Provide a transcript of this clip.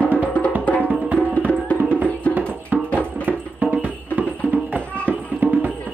(no speech)